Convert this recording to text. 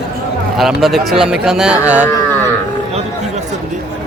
আর আমরা দেখছিলাম এখানে।